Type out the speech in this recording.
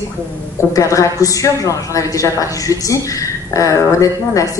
qu'on perdrait à coup sûr, j'en avais déjà parlé jeudi. Honnêtement, on a fait